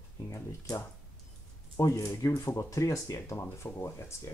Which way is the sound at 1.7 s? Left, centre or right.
Left.